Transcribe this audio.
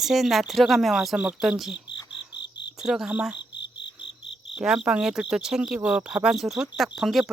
나 들어가면 와서 먹던지. 들어가마. 우리 안방 애들도 챙기고 밥 한 술 후딱 번개.